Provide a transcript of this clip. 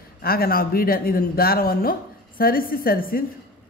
ಆಗ ನಾವು ಇದನ್ನು ದಾರವನ್ನು ಸರಿಸಿ ಸರಿಸಿ.